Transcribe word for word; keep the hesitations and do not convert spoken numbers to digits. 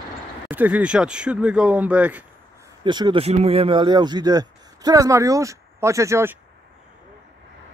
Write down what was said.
W tej chwili siadł siódmy gołąbek. Jeszcze go dofilmujemy, ale ja już idę. Która jest Mariusz? Chodź, chodź, chodź.